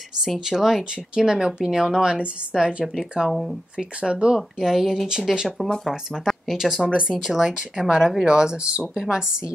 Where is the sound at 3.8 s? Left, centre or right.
Right.